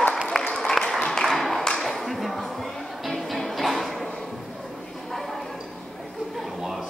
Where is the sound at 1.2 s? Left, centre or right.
Centre.